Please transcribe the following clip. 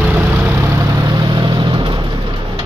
(no speech)